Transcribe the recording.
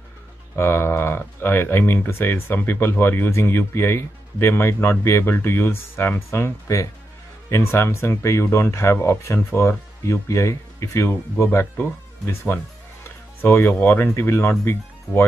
I mean to say, some people who are using UPI, they might not be able to use Samsung Pay. In Samsung Pay, you don't have option for UPI if you go back to this one. So your warranty will not be void.